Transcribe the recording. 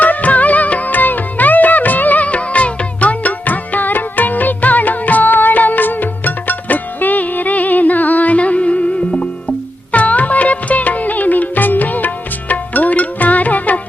താളങ്ങൾ നല്ല മേളങ്ങൾ പൊൻകാട്ടാരൻ പെണ്ണിൽ കാണും നാണം, ഒട്ടേറെ നാണം. താമരപ്പെണ്ണെ നിൻ കണ്ണിൽ ഒരു താരക.